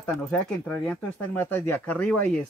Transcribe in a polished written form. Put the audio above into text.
O sea que entrarían todas estas matas de acá arriba y